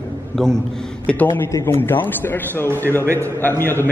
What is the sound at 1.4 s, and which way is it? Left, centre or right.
A man's voice, left.